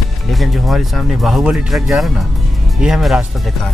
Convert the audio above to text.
लेकिन जो हमारे सामने बाहुबली ट्रक जा रहा है ना, ये हमें रास्ता दिखा रहा है।